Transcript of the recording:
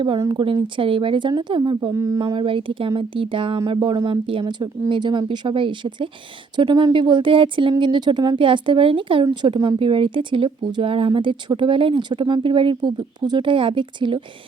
বরণ করে নিচ্ছে। আর এবারে জানো তো আমার মামার বাড়ি থেকে আমার দিদা, আমার বড় মাম্পি, আমার মেজো মাম্পি সবাই এসেছে। ছোটো মাম্পি বলতে যাচ্ছিলাম, কিন্তু ছোটো মাম্পি আসতে পারেনি, কারণ ছোটো মাম্পির বাড়িতে ছিল পুজো। আর আমাদের ছোটোবেলায় না ছোটো মাম্পির বাড়ির পুজোটাই আবেগ ছিল।